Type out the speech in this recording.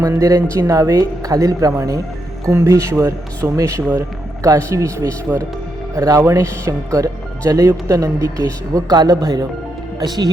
मंदिरांची नावे खालीलप्रमाणे: कुंभेश्वर, सोमेश्वर, काशी विश्वेश्वर, रावणेश शंकर, जलयुक्त नंदिकेश व कालभैरव अशी ही.